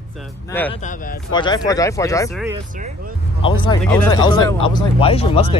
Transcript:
So, nah, not that bad. Far drive, far drive, far drive. Yes, sir. Yes, sir. I was like, why is your Mustang?